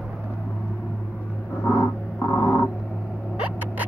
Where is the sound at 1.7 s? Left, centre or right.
Left.